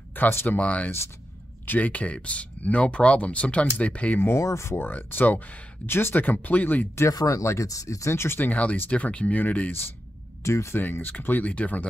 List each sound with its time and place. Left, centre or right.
0.1 s speech: left
0.5 s speech: left
4.4 s speech: left
4.9 s speech: left
5.9 s speech: left
6.2 s speech: left
7.0 s speech: left
8.4 s speech: left
10.4 s speech: left
10.8 s speech: left